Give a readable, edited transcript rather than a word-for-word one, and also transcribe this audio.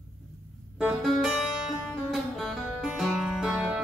(no speech)